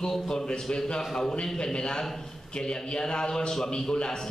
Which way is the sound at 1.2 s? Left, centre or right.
Centre.